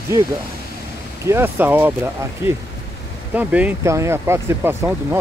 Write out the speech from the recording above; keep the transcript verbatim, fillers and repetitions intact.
Diga que essa obra aqui também tem a participação do nosso